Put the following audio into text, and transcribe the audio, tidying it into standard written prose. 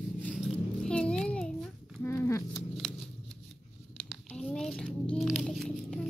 हेले ना। मैं।